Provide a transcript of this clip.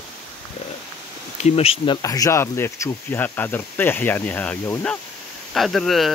كيما شفنا الأحجار اللي تشوف فيها قادر تطيح، يعني ها هي هنا قادر.